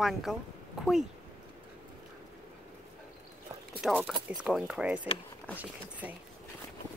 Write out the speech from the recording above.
Wangle Quay. The dog is going crazy, as you can see.